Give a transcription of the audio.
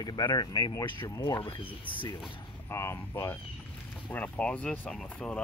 Make it better. It may moisture more because it's sealed. But we're gonna pause this. I'm gonna fill it up.